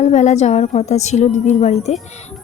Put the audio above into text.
সকালবেলা যাওয়ার কথা ছিল দিদির বাড়িতে।